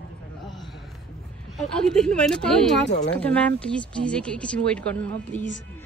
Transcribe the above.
अघि देख्नु भएन। Ma'am, please please, एकैछिन वेट गर्नु न प्लिज।